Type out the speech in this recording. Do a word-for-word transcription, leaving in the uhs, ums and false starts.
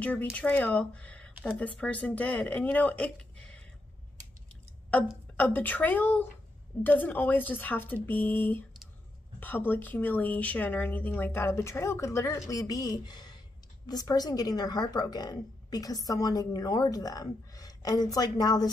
Betrayal that this person did. And you know, it a, a betrayal doesn't always just have to be public humiliation or anything like that. A betrayal could literally be this person getting their heart broken because someone ignored them. And it's like now this